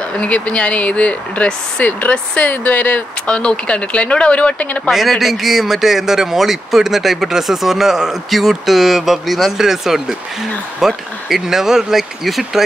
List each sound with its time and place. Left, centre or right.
0.2 s a woman's voice: left
3.3 s speech: left
4.9 s a man's voice: centre